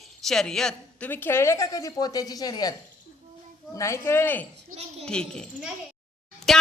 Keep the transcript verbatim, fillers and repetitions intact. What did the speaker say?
शर्यत. तुम्ही खेळले का कधी पोत्याची शर्यत? नाही खेळले? ठीक आहे. त्या.